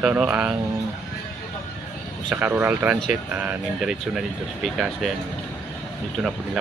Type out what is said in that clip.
Ito, no, ang usa ka rural transit ning diretso na dito sa Pikas, then dito na po nila.